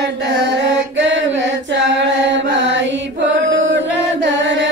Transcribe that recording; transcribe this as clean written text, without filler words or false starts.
Truck बिचाले भाई photo.